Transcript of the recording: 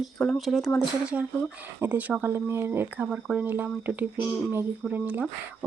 কী করলাম সেটাই তোমাদের সাথে শেয়ার করবো। এদের সকালে মেয়ের খাবার করে নিলাম, একটু টিফিন ম্যাগি করে নিলাম।